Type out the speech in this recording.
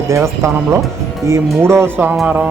దేవస్థానంలో ఈ మూడో సోమవారం.